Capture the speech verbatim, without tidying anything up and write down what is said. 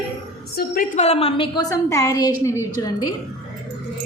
సుప్రీత్ వాళ్ళ మమ్మీ కోసం తయారు చేసినవి చూడండి.